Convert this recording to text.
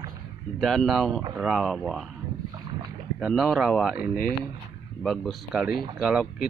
Danau Rawa. Danau Rawa ini bagus sekali kalau kita.